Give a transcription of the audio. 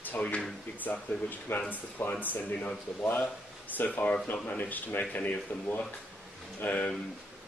Tell you exactly which commands the client's sending over the wire. So far I've not managed to make any of them work.